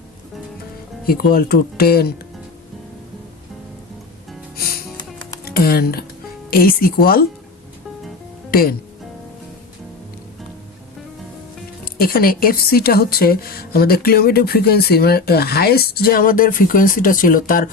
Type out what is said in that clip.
Equal to 10 and h equal 10। এখানে এফসিটা হচ্ছে আমাদের কিউমুলেটিভ ফ্রিকোয়েন্সি, মানে হাইয়েস্ট যে আমাদের ফ্রিকোয়েন্সিটা ছিল তার।